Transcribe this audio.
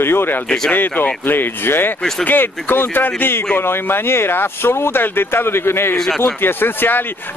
Al decreto legge che contraddicono in maniera assoluta il dettato dei punti essenziali.